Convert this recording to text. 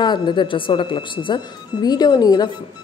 இருந்தது ட்ரெஸ்ஸோட கலெக்ஷன்ஸை. வீடியோ நீங்கள் தான்.